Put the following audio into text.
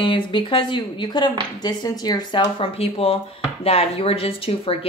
It's because you could have distanced yourself from people that you were just too forgiving.